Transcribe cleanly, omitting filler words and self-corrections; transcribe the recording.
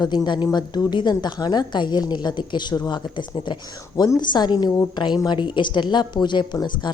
ನಿಮ್ಮ ದುಡಿದಂಥ ಹಣ ಕೈಯಲ್ಲಿ ನಿಲ್ಲೋದಕ್ಕೆ ಶುರು ಆಗುತ್ತೆ ಸ್ನೇಹಿತರೆ. ಒಂದು ಸಾರಿ ನೀವು ಟ್ರೈ ಮಾಡಿ ಎಷ್ಟೆಲ್ಲ ಪೂಜೆ ಪುನಸ್ಕಾರ.